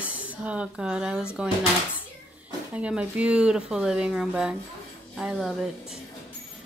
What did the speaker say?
Oh god, I was going nuts. I got my beautiful living room back. I love it.